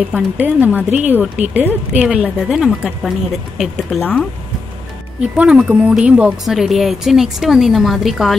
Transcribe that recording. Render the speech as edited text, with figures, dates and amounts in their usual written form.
பண்ணிட்டு இந்த மாதிரி ஒட்டிட்டு தேவையில்லாததை நம்ம கட் பண்ணி எடுத்துக்கலாம். இப்போ நமக்கு மூடியும் பாக்ஸும் ரெடி ஆயிடுச்சு. நெக்ஸ்ட் வந்து இந்த மாதிரி காலி